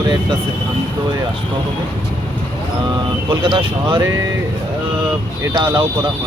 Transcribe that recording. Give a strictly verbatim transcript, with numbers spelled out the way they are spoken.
একটা সিদ্ধান্ত আসতে হবে। আহ, কলকাতা শহরে আহ, এটা অ্যালাউ করা হয়।